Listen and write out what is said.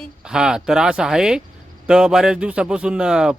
हा, तर असं आहे. तर बऱ्याच दिवसापासून.